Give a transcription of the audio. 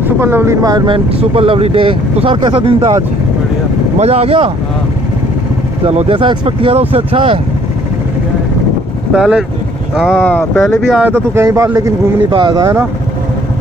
Super lovely environment, super lovely day. तो sir कैसा दिन था आज? बढ़िया। मज़ा आ गया? हाँ। चलो, जैसा एक्सपेक्ट किया था उससे अच्छा है। पहले भी आया था तो कई बार, लेकिन घूम नहीं पाया था, है ना?